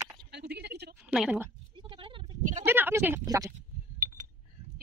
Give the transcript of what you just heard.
नहीं, ऐसा नहीं होगा। देखना अपने उसके हिसाब से।